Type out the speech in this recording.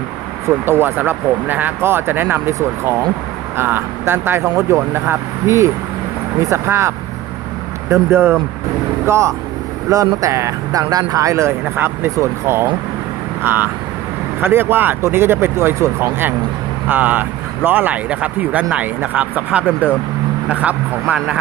ส่วนตัวสำหรับผมนะฮะก็จะแนะนำในส่วนของ ด้านใต้ท้องรถยนต์นะครับ ที่ มีสภาพ เดิมๆ ก็เริ่มตั้งแต่ดังด้านท้ายเลยนะครับ ในส่วนของ เขาเรียกว่าตัวนี้ก็จะเป็นตัวส่วนของแอ่ง ล้อไหลนะครับที่อยู่ด้านในนะครับ สภาพเดิมๆนะครับของมันนะฮะ